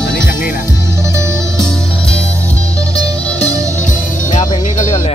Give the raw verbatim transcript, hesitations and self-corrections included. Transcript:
อันนี้จากนี่แหละ ไม่เอาเพลงนี้ก็เลื่อนเลย